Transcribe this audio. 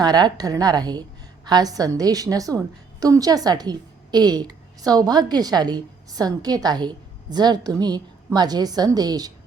नाराज ठरणार आहे. हा संदेश नसून तुमच्यासाठी एक सौभाग्यशाली संकेत आहे. जर तुम्ही माझे संदेश.